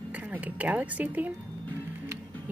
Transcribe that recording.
Kind of like a galaxy theme.